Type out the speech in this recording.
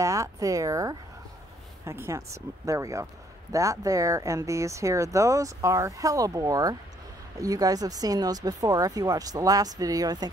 That there, I can't, there we go. That there and these here, those are hellebore. You guys have seen those before. If you watched the last video, I think